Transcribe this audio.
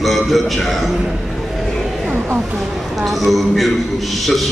Loved her child, to those beautiful sisters.